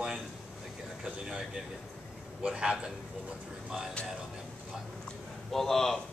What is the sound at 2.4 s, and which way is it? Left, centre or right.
Speech, centre.